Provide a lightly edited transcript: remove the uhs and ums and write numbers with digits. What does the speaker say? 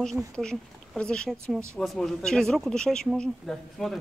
Можно тоже. Разрешается у нас. У вас можно так? Через руку дышать можно. Да, смотрим.